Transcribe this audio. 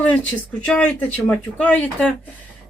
Чи скучаєте, чи матюкаєте.